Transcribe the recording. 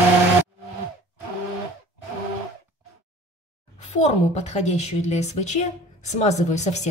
Форму, подходящую для СВЧ, смазываю со всех